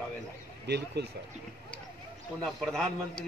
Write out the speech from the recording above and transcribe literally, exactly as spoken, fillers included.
आवेला। बिल्कुल सर। उना प्रधानमंत्री।